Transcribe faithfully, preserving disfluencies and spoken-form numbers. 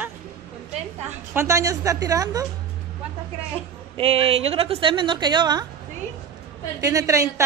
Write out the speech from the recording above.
Contenta. ¿Cuántos años está tirando? ¿Cuántos cree? Eh, yo creo que usted es menor que yo, ¿va? Sí. Tiene treinta.